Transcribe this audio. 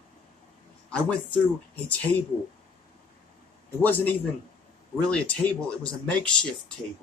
I went through a table. It wasn't even really a table, it was a makeshift table.